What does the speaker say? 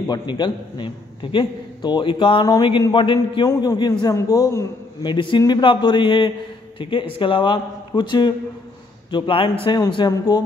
Botanical name. ठीक है, तो इकोनॉमिक इंपॉर्टेंट क्यों? क्योंकि इनसे हमको मेडिसिन भी प्राप्त हो रही है। ठीक है, इसके अलावा कुछ जो प्लांट्स हैं उनसे हमको